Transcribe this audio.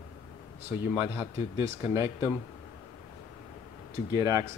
So you might have to disconnect them to get access.